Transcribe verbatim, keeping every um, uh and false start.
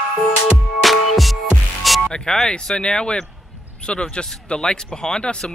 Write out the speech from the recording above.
Okay, so now we're sort of just the lake's behind us and